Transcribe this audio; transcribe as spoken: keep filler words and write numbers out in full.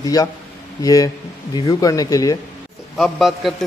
दिया ये रिव्यू करने के लिए। अब बात करते।